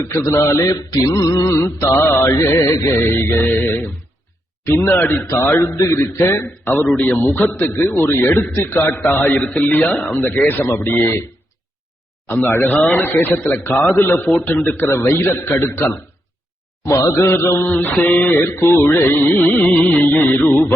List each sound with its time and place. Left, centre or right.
0.2 s a man's voice: left
0.4 s a man's voice: left
0.7 s music: left
1.5 s a man's voice: left
2.6 s mantra: left
3.0 s a man's voice: left
4.9 s a man's voice: left
6.9 s a man's voice: left
10.2 s a man's voice: left
12.3 s a man's voice: left
16.8 s a man's voice: left
17.7 s a man's voice: left